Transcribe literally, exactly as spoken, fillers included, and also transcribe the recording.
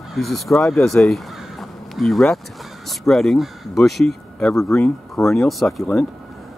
He's described as a erect, spreading, bushy, evergreen, perennial succulent.